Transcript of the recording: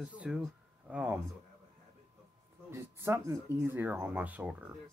Too. Just something easier on my shoulder.